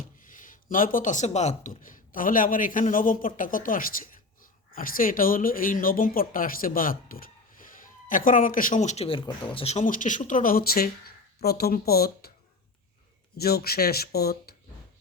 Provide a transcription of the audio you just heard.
9 পদ আছে 72। তাহলে আবার এখানে নবম পদটা কত আসছে? আসছে এটা হলো এই নবম পদটা আসছে 72। এখন আমাকে সমষ্টি বের করতে বলছে। সমষ্টির সূত্রটা হচ্ছে প্রথম পদ যোগ শেষ পদ।